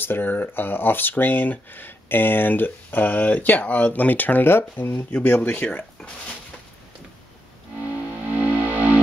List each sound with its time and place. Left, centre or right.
0.0 s speech: left
5.1 s speech: left
5.7 s speech: left
8.2 s music: right